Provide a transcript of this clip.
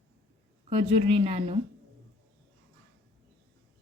ખજૂરની નાનું.